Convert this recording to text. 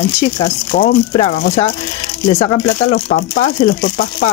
Chicas, compraban, o sea, le sacan plata a los papás y los papás pagan.